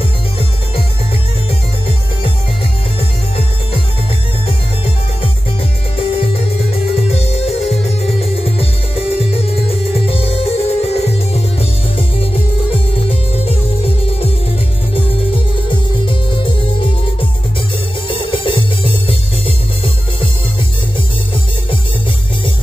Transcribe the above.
(no speech)